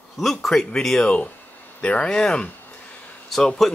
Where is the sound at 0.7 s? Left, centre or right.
Centre.